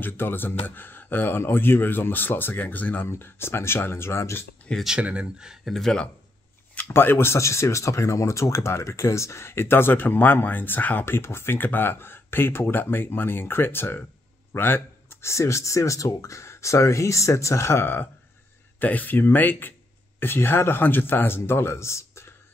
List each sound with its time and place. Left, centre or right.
0.0 s speech: left
3.1 s speech: left
4.7 s speech: centre
5.0 s speech: centre
5.7 s speech: centre
6.8 s speech: left
11.1 s speech: left
14.5 s a sound: left
15.3 s speech: left
18.8 s speech: left